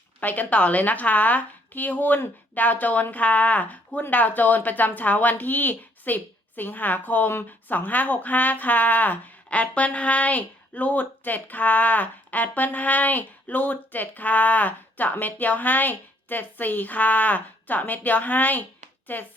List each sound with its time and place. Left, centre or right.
0.2 s a woman's voice: left